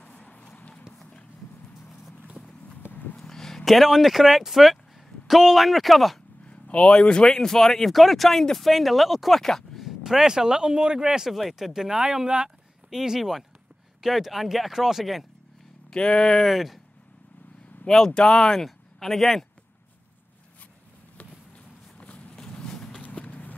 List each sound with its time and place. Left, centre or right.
0.0 s a sound: left
2.9 s a sound: left
3.2 s a sound: centre
3.6 s speech: centre
6.4 s speech: left; by 9.4 s centre
9.4 s speech: centre
9.8 s speech: centre
11.3 s speech: centre
15.9 s speech: left
16.4 s speech: centre
17.8 s speech: centre
22.0 s a sound: left
22.4 s clip-clop: centre
23.0 s clip-clop: left